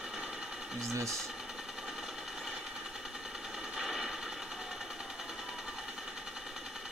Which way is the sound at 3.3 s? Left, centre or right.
Centre.